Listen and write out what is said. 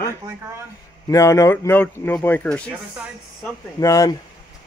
Blinker on? No, no, no, no blinkers. The other side? Something. None.